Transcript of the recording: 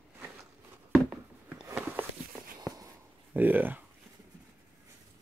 Yeah.